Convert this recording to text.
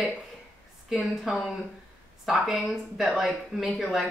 Skin tone stockings that like make your legs